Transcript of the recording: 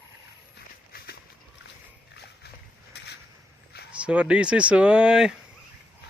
สวัสดีสวยๆ